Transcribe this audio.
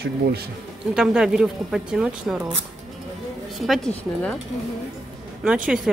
Чуть больше. Ну там, да, веревку подтянуть, шнурок. Симпатично, да? Угу. Ну а что, если